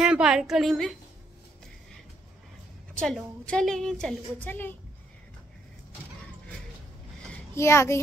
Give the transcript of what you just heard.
हैं बालकनी में। चलो चले चलो चले। ये आ गई।